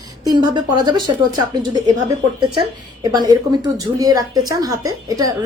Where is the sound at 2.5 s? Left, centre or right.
Centre.